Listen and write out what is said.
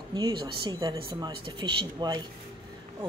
News. I see that as the most efficient way.